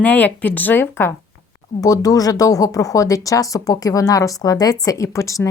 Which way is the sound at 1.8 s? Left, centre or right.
Left.